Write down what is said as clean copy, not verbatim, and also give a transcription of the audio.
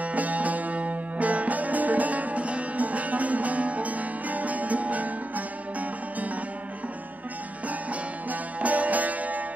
(no speech)